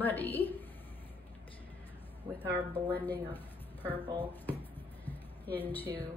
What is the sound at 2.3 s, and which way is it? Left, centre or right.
Speech, centre.